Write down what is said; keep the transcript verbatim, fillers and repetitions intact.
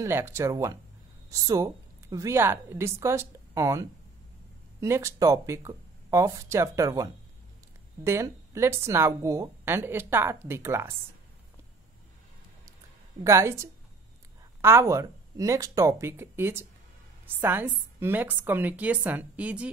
Lecture one. So we are discussed on next topic of chapter one. Then let's now go and start the class. Guys, our next topic is science makes communication easy.